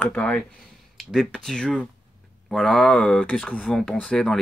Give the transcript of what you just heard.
Préparé des petits jeux. Voilà, qu'est-ce que vous en pensez dans les